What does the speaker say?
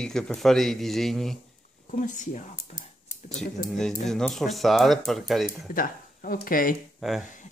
Per fare i disegni. Come si apre? Aspetta, Sì, non sforzare, per carità. Dai, ok. Eh.